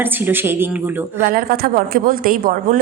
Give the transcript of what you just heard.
ছিল সেই দিনগুলো। বেলার কথা বরকে বলতেই বর বলল,